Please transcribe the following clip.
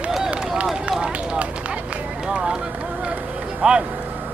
Hai.